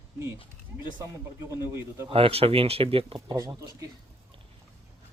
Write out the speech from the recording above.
Ні, біля самого бордюру не вийду. Треба А якщо в інший бік попробувати? Трошки.